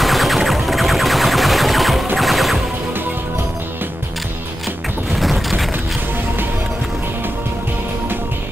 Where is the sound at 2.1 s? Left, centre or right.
Centre.